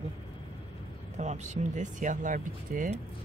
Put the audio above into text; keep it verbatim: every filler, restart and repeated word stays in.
Tamam, şimdi siyahlar bitti.